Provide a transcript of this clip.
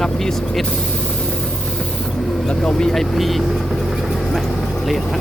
ครับ P11 แล้วก็ VIP ไหมเลททั้ง